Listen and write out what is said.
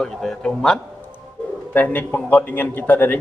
Gitu ya. Cuman teknik pengcodingan kita dari